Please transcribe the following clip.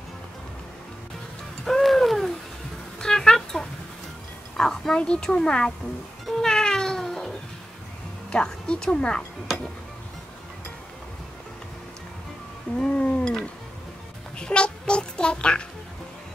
Karotte. Auch mal die Tomaten. Nein. Doch, die Tomaten hier. Schmeckt nicht lecker.